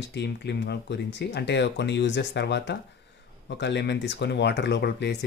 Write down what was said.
Steam clean గురించి. అంటే కొన్ని యూజెస్ తర్వాత ఒక లెమన్ తీసుకొని వాటర్ లోపల ప్లేస్.